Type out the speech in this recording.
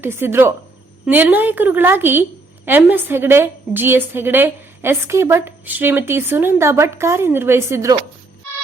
ನಿರ್ಣಾಯಕರುಗಳಾಗಿ MS Hegde, GS Hegde, SK Bhat, Shrimati Sunanda Bhat ಕಾರ್ಯನಿರ್ವಹಿಸಿದ್ರು.